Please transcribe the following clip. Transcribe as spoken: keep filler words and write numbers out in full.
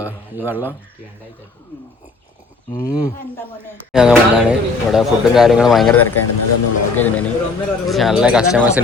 ഈ വെള്ളം ഉം. ഞങ്ങൾ വന്നാണ്. ഇവിടെ ഫുഡും കാര്യങ്ങളും ഭയങ്കര തിരക്കായിരുന്നു. അതൊന്ന് വ്ളോഗ് ചെയ്തിട്ടുണ്ടെങ്കിൽ. പക്ഷെ നല്ല കസ്റ്റമേഴ്സ്.